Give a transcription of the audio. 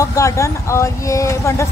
Garden और ये wonder.